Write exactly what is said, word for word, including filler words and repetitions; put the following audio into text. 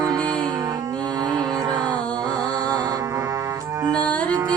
নীরব।